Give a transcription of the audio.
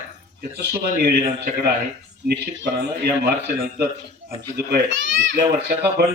त्याचं सुद्धा नियोजन आमच्याकडे आहे. निश्चितपणानं या मार्च नंतर आमचं जो काय दुसऱ्या वर्षाचा फंड.